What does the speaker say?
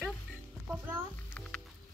Cukup lah.